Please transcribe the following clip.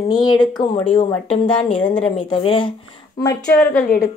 நீ எடுக்கும் முடிவு மட்டும்தான் நிரந்தரமே தவிர மற்றவர்கள் எடுக்கும்.